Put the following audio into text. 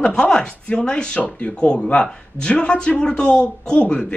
パワー必要ないっしょっていう工具は 18V 工具で。